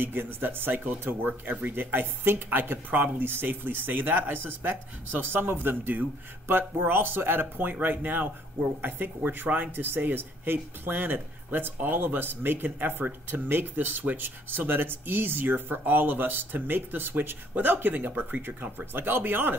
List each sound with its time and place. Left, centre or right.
0.0 s speech: right
18.9 s speech: right